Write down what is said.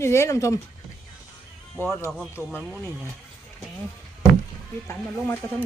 นี่เด้น้ำส้ม บ่ดอกน้ำส้มมันหมู่นี่นะ พี่ตันมันลงมาตะเทิง